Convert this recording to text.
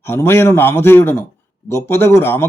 హనుమయ్యను నామధేయుడను గొప్పదగు Rama.